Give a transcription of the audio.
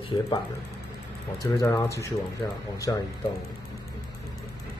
铁板了。哦，这边再让它继续往下移动。